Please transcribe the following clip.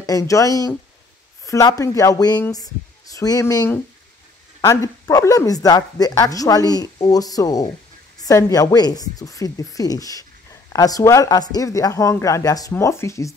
Enjoying, flapping their wings, swimming. And the problem is that they actually also send their waste to feed the fish, as well as if they are hungry and they are small fishes.